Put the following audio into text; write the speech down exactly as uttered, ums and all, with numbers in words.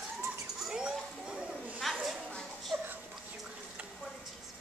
Not too much. Quarter teaspoon.